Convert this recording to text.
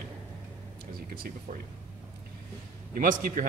As you can see before you. You must keep your